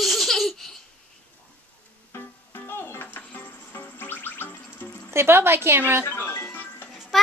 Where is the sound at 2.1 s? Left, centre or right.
Left.